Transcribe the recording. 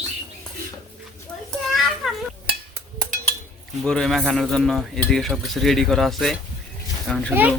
বড়ই মাখানোর জন্য এদিকে সবকিছু রেডি করা আছে, এখন শুধু।